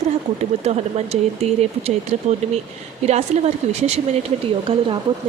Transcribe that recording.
కూటమితో హనుమాన్ జయంతి, రేపు చైత్ర పౌర్ణమి. ఈ రాశుల వారికి విశేషమైనటువంటి యోగాలు రాబోతున్నాయి.